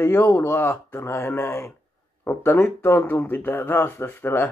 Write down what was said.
Jouluaattona ja näin. Mutta nyt tontun pitää taas tästä lähteä.